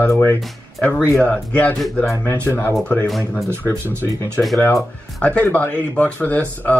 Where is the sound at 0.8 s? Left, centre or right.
Left.